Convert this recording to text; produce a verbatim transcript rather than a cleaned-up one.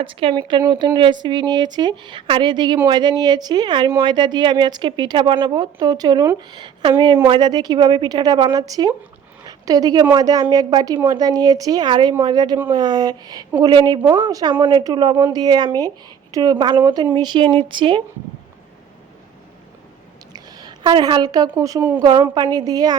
আজকে আমি একটা নতুন রেসিপি নিয়েছি, আর এদিকে ময়দা নিয়েছি, আর ময়দা দিয়ে আমি আজকে পিঠা বানাবো। তো চলুন আমি ময়দা দিয়ে কীভাবে পিঠাটা বানাচ্ছি। তো এদিকে ময়দা আমি এক বাটি ময়দা নিয়েছি, আর এই ময়দাটা গুলে নিব। সামান্য একটু লবণ দিয়ে আমি একটু ভালো মতন মিশিয়ে নিচ্ছি, আর হালকা কুসুম গরম পানি দিয়ে।